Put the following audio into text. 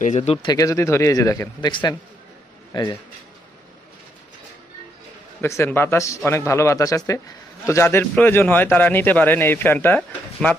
এই যে দূর থেকে যদি ধরি, এই যে দেখেন, দেখছেন, এই যে দেখছেন বাতাস, অনেক ভালো বাতাস আছে। তো যাদের প্রয়োজন হয় তারা নিতে পারেন এই ফ্যানটা। মাত্র।